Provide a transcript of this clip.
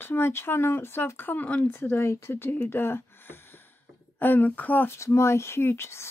To my channel. So I've come on today to do the craft my huge